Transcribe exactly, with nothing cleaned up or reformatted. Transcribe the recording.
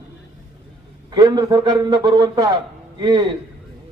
ಕೇಂದ್ರ ಸರ್ಕಾರದಿಂದ ಬರುವಂತ ಈ.